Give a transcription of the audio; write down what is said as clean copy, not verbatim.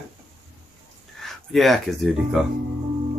Ugye elkezdődik a